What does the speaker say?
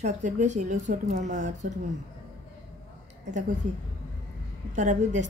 সবচেয়ে বেশি হলো ছোটো মামা আর ছোটো মামা, এটা কইছি তারা বিদেশ।